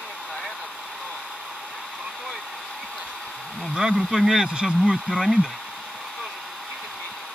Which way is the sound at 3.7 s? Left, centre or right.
Centre.